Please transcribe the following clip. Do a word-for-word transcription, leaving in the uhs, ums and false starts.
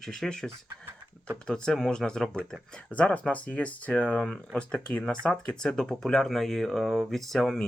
Чи ще щось. Тобто це можна зробити. Зараз у нас є ось такі насадки, це до популярної е, від Xiaomi.